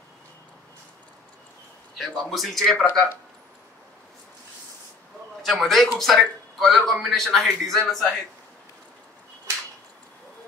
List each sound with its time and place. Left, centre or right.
2.1 s a man's voice: centre
5.4 s a man's voice: centre